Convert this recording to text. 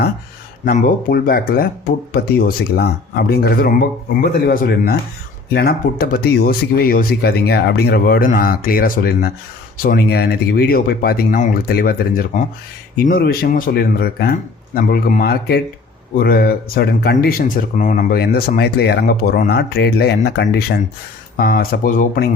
நம்ம புல் பேக்கில் புட் பற்றி யோசிக்கலாம் அப்படிங்கிறது ரொம்ப ரொம்ப தெளிவாக சொல்லியிருந்தேன். இல்லைனா புட்டை பற்றி யோசிக்கவே யோசிக்காதீங்க அப்படிங்கிற வேர்டு நான் கிளியராக சொல்லியிருந்தேன். ஸோ நீங்கள் நேற்றுக்கு வீடியோ போய் பார்த்தீங்கன்னா உங்களுக்கு தெளிவாக தெரிஞ்சிருக்கும். இன்னொரு விஷயமும் சொல்லியிருந்திருக்கேன். நம்மளுக்கு மார்க்கெட் ஒரு சர்டன் கண்டிஷன்ஸ் இருக்கணும். நம்ம எந்த சமயத்தில் இறங்க போகிறோம்னா ட்ரேடில் என்ன condition, suppose opening.